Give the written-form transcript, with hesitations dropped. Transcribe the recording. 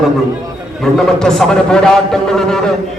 എണ്ണമറ്റ സമര പോരാട്ടങ്ങളിലൂടെ.